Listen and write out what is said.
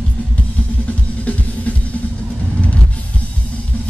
(no speech)